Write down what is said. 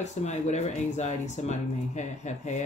Somebody, whatever anxiety somebody may have had.